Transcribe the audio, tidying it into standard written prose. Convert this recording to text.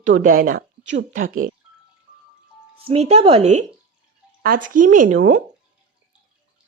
উত্তর দেয় না, চুপ থাকে। স্মিতা বলে, আজ কি মেনু?